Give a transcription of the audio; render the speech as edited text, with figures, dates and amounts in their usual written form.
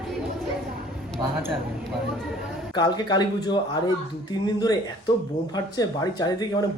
কালকে কালী পুজো, আর এই 2-3 দিন ধরে এত বোম ফাটছে বাড়ির চারিদিকে, মানে।